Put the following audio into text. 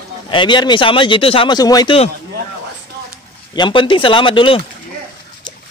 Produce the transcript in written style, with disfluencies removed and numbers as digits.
Biar mi sama aja itu, sama semua itu. Yang penting selamat dulu.